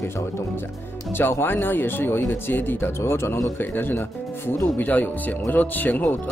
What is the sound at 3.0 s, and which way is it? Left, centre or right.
Speech, left.